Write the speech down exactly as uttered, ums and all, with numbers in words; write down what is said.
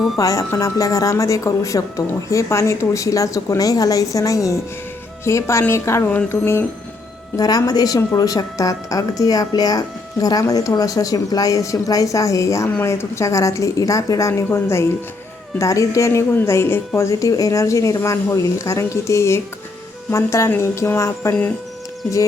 उपाय आपण आपल्या घरामध्ये करू शकतो. हे पाणी तुळशीला चुकूनही घालायचं नाही आहे. हे पाणी काढून तुम्ही घरामध्ये शिंपडू शकतात. अगदी आपल्या घरामध्ये थोडंसं शिंपलाय शिंपडायचं आहे. यामुळे तुमच्या घरातली इडापिडा निघून जाईल, दारिद्र्य निघून जाईल, एक पॉझिटिव्ह एनर्जी निर्माण होईल. कारण की ते एक मंत्रांनी किंवा आपण जे.